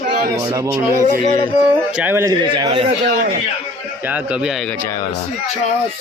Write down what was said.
वड़ा पाव नहीं चाहिए. चाय वाला किधर है? चाय वाला क्या कभी आएगा चाय वाला?